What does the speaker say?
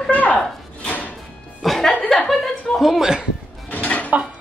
Crap. Is that what that's for? Oh my. Oh.